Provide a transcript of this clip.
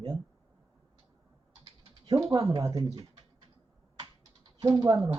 현관으로 하든지, 현관으로.